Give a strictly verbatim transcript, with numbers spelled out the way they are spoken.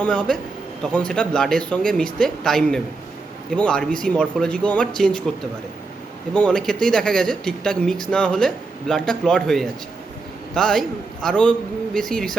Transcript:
হবে তখন সেটা ব্লাডের সঙ্গে মিশতে টাইম নেবে এবং আরবিসি মরফোলজিকেও আমার চেঞ্জ করতে পারে। এবং অনেক ক্ষেত্রেই দেখা গেছে ঠিকঠাক মিক্স না হলে ব্লাডটা ক্লট হয়ে যাচ্ছে। তাই আরও বেশি রিসার্চ।